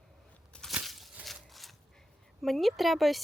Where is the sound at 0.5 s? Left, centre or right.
Centre.